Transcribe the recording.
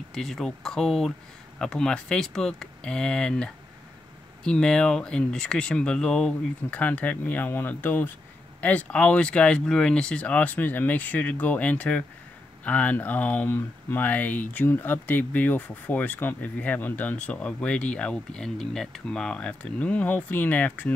Digital code. I'll put my Facebook and email in the description below. You can contact me on one of those. As always, guys, Blu-rayness is awesome, and make sure to go enter on my June update video for Forrest Gump if you haven't done so already. I will be ending that tomorrow afternoon, hopefully in the afternoon.